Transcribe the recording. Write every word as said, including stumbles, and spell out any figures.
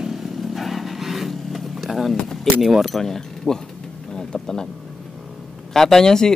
Dan ini wortelnya. Wah, mantap tenan. Katanya sih.